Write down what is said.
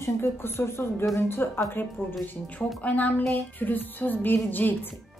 Çünkü kusursuz görüntü Akrep Burcu için çok önemli. Pürüzsüz bir cilt.